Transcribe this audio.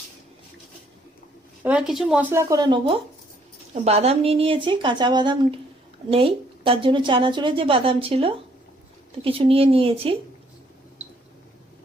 এবার কিছু মশলা করে নেবো। বাদাম নিয়ে নিয়েছি, কাঁচা বাদাম নেই, তার জন্য চানাচুরের যে বাদাম ছিল তো কিছু নিয়ে নিয়েছি।